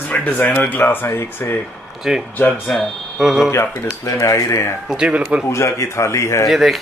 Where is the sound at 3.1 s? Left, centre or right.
Centre.